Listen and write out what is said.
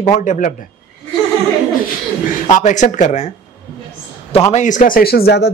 बहुत डेवलप्ड है। आप एक्सेप्ट कर रहे हैं? तो हमें इसका सेशन ज्यादा।